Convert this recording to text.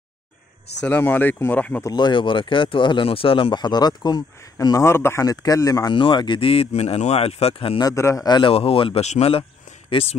السلام عليكم ورحمة الله وبركاته، أهلا وسهلا بحضراتكم. النهاردة هنتكلم عن نوع جديد من أنواع الفاكهة النادرة، ألا وهو البشملة. اسمه.